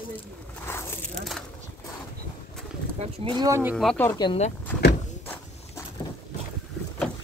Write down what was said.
Короче, миллионник мотор экен да.